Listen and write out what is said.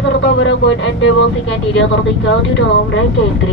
Serta barang bawaan Anda pastikan tidak tertinggal di dalam rangkaian.